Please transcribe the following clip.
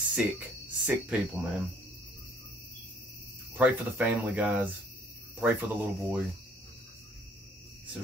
Sick, sick people, man. Pray for the family, guys. Pray for the little boy. It's a